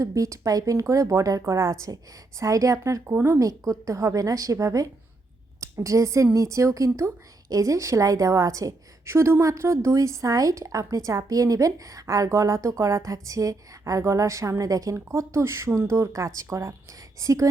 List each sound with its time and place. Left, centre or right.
0.0 s a woman's voice: right
14.9 s speech: right
16.1 s a woman's voice: right